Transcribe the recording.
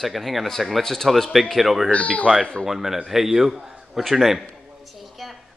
Hang on a second. Let's just tell this big kid over here to be quiet for 1 minute. Hey, you. What's your name? Jacob.